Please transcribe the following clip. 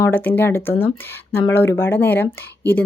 ഓടത്തിന്റെ അടുത്തൊന്നും നമ്മൾ ഒരുപാട് നേരം.